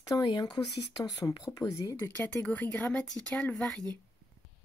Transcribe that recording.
Et inconsistants sont proposés, de catégories grammaticales variées.